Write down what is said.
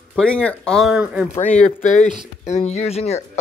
Putting your arm in front of your face and then using your